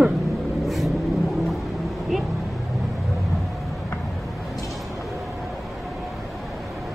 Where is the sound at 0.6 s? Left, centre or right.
Centre.